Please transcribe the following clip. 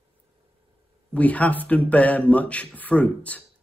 We have to bear much fruit.